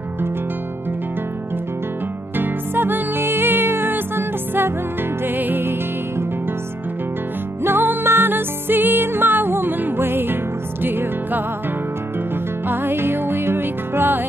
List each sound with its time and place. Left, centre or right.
2.3 s music: right
7.6 s music: right
12.6 s music: right